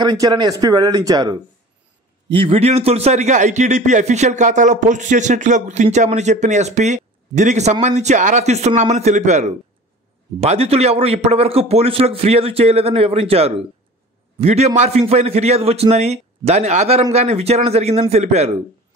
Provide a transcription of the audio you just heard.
సహకరించారని SP వెల్లడించారు. ఈ వీడియోను తొలిసారిగా ఐటీడీపీ అఫీషియల్ ఖాతాలో పోస్టు చేసినట్లుగా గుర్తించామని చెప్పిన ఎస్పీ దీనికి సంబంధించి ఆరా తీస్తున్నామని తెలిపారు. బాధితులు ఎవరూ ఇప్పటివరకు పోలీసులకు ఫిర్యాదు చేయలేదని వివరించారు. వీడియో మార్ఫింగ్ పైన ఫిర్యాదు వచ్చిందని, దాని ఆధారంగానే విచారణ జరిగిందని తెలిపారు.